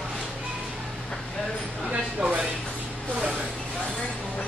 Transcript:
You guys can go right in. Okay.